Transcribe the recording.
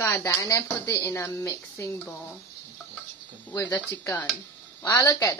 So I'm done, and then put it in a mixing bowl with the chicken. Wow, look at